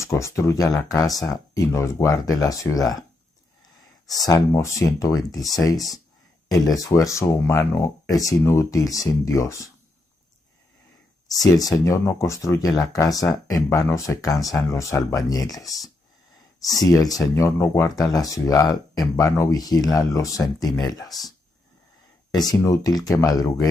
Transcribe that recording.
Construya la casa y nos guarde la ciudad. Salmo 126. El esfuerzo humano es inútil sin Dios. Si el Señor no construye la casa, en vano se cansan los albañiles. Si el Señor no guarda la ciudad, en vano vigilan los centinelas. Es inútil que madruguemos.